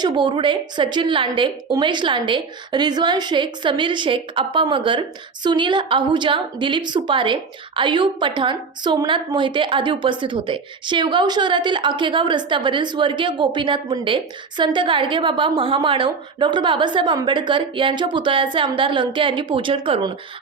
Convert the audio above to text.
बोरुडे, सचिन लांडे, उमेश लांडे, रिजवान शेख, समीर शेख, आप्पा मगर, सुनील आहुजा, दिलीप सुपारे, आयुब पठाण, सोमनाथ मोहिते आदी उपस्थित होते. शेवगाव शहरातील आखेगाव रस्त्यावरील स्वर्गीय गोपीनाथ मुंडे, संत गाडगेबाबा महामानव डॉक्टर बाबासाहेब आंबेडकर यांच्या पुतळ्याचे आमदार लंके यांनी पूजन करून.